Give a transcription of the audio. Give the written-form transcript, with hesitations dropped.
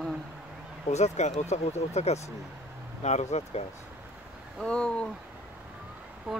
Ол затха, ол затха ни? Нарыкъ затха. Ол